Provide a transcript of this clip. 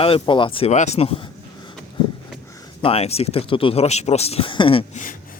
Палац і весну. І всіх тих, хто тут гроші просить.